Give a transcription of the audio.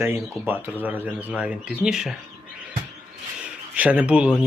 Інкубатор. Зараз я не знаю, він пізніше. Ще не було.